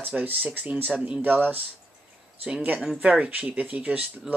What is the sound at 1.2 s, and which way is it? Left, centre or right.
Speech, right.